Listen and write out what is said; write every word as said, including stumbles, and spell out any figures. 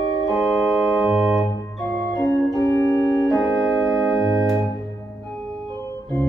(no speech)